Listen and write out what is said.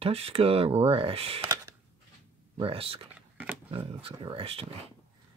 Tushka Rash. Rask. That looks like a rash to me.